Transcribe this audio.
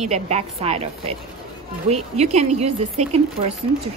The back side of it. You can use the second person to